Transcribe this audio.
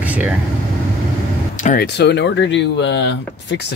Here. Alright, so in order to fix the